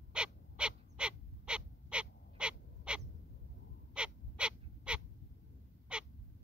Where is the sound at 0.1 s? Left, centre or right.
Centre.